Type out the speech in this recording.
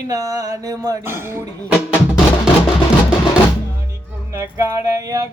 நானு மடிபூடி குன்ன கடைய.